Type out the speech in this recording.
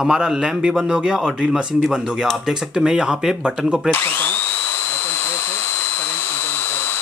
हमारा लैम्प भी बंद हो गया और ड्रिल मशीन भी बंद हो गया। आप देख सकते हो मैं यहाँ पे बटन को प्रेस करता हूँ, बटन प्रेस है, करंट इनकमिंग हो रहा है।